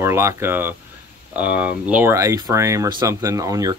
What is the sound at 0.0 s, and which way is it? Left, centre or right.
Speech, centre.